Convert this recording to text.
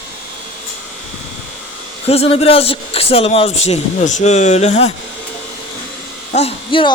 Hızını birazcık kısalım, az bir şey. Dur şöyle ha. Hah, gir.